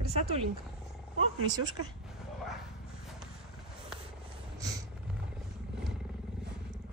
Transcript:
Красотуленька. О, Мисюшка.